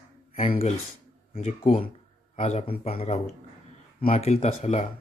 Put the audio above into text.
Angles म्हणजे कोन आज आपण पाहणार आहोत. मागील तासाला.